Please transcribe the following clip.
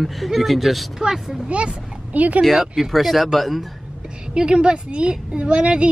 You can just press this. You can. Yep, you press that button. You can press one of these.